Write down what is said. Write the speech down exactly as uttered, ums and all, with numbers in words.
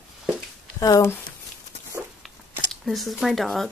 So, this is my dog.